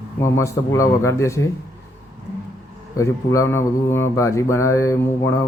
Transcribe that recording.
મસ્ત પુલાવ વઘારી દેશે. પછી પુલાવના બધું ભાજી બનાવે. હું પણ.